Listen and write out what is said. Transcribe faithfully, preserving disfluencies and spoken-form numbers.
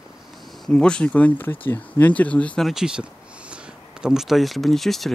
Больше никуда не пройти. Мне интересно, здесь, наверное, чистят. Потому что если бы не чистили,